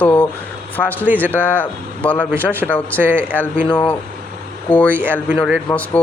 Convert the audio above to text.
তো ফার্স্টলি যেটা বলার বিষয় সেটা হচ্ছে অ্যালবিনো কই, অ্যালবিনো রেড মস্কো।